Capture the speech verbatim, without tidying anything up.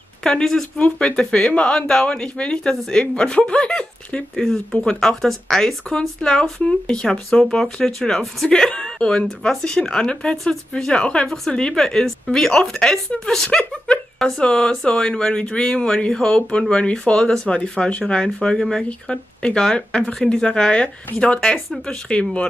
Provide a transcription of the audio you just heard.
Kann dieses Buch bitte für immer andauern? Ich will nicht, dass es irgendwann vorbei ist. Ich liebe dieses Buch und auch das Eiskunstlaufen. Ich habe so Bock, Schlittschuhlaufen zu gehen. Und was ich in Anne Pätzolds Büchern auch einfach so liebe, ist, wie oft Essen beschrieben wird. Also so in When We Dream, When We Hope und When We Fall, das war die falsche Reihenfolge, merke ich gerade. Egal, einfach in dieser Reihe, wie dort Essen beschrieben wurde.